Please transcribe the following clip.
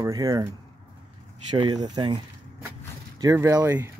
Over here and show you the thing. Deer Valley.